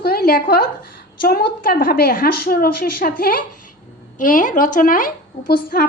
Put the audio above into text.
লেখক চমৎকারভাবে হাস্যরসের সাথে এ রচনায় উপস্থাপন।